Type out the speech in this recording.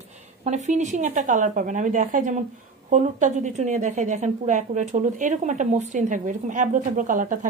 মানে ফিনিশিং একটা কালার পাবেন। আমি দেখাই, যেমন হলুদটা যদি একটু নিয়ে দেখাই, দেখেন পুরো অ্যাকুরেট হলুদ, এরকম একটা মসৃণ থাকবে, এরকম অ্যাব্রো থ্যাব্রো কালারটা থাকবে।